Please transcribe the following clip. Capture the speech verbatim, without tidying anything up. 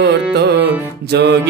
तो जोगी।